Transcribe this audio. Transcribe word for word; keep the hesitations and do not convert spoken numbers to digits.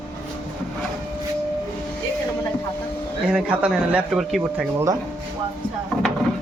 এখানে মনে হয় খাতা। এখানে খাতা নেই, ল্যাপটপের কিবোর্ড থাকে বলদা। ও আচ্ছা।